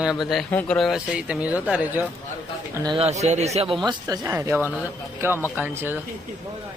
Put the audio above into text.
બધા શું કરો એવા છે એ તમે જોતા રહેજો. અને જો આ શેરી છે, બહુ મસ્ત છે, અહીં રહેવાનું છે. કેવા મકાન છે જો.